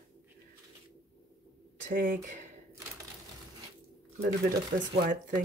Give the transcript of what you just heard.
Take a little bit of this white thing.